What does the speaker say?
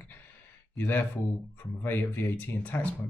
You therefore, from a VAT and tax point